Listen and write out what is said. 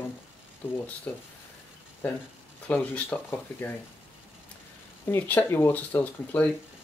On the water still. Then close your stopcock again. When you've checked your water still's complete,